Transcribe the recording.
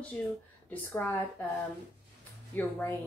Would you describe your range?